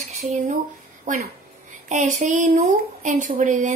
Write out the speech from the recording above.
Que soy un noob. Bueno, soy noob en supervivencia.